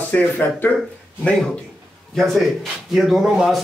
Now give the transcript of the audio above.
से इफेक्ट नहीं होती। जैसे ये दोनों मास।